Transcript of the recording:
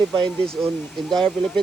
Find this on entire Philippines.